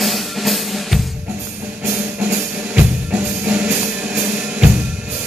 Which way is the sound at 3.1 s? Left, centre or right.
Right.